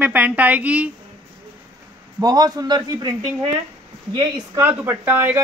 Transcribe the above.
में पैंट आएगी, बहुत सुंदर सी प्रिंटिंग है। ये इसका दुपट्टा आएगा।